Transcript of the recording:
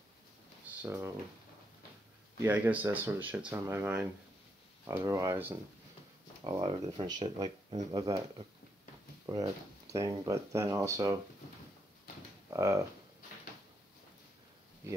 So, yeah, I guess that sort of shit's on my mind otherwise, and a lot of different shit like of that thing. But then also, yeah.